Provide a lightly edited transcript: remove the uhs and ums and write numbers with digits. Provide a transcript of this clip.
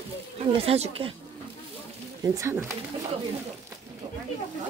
한 개 사줄게. 괜찮아.